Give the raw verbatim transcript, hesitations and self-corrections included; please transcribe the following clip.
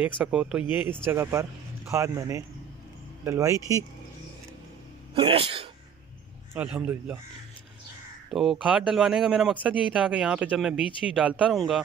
देख सको तो ये इस जगह पर खाद मैंने डलवाई थी, अल्हम्दुलिल्लाह। तो खाद डलवाने का मेरा मकसद यही था कि यहाँ पे जब मैं बीज ही डालता रहूँगा।